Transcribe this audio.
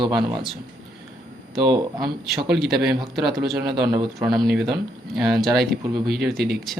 ভগবান। তো আমি সকল গীতাপ্রেমী ভক্তরা আতুলচরণে দণ্ডবোধ প্রণাম নিবেদন। যারা ইতিপূর্বে ভিডিওটি দেখছেন।